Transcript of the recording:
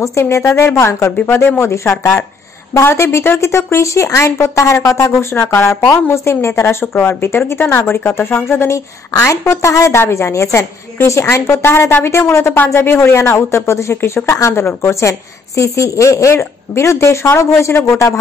মুসলিম নেতাদের ভয়ঙ্কর বিপদে মোদী সরকার। ভারতে বিতর্কিত কৃষি আইন প্রত্যাহারের কথা ঘোষণা করার পর মুসলিম নেতারা শুক্রবার বিতর্কিত নাগরিকত্ব সংশোধনী আইন প্রত্যাহারের দাবি জানিয়েছেন। কৃষি আইন প্রত্যাহারের দাবিতে মূলত পাঞ্জাবি, হরিয়ানা, উত্তরপ্রদেশের কৃষকরা আন্দোলন করছেন। সিসিএ এর বিরুদ্ধে সরব হয়েছিল গোটা।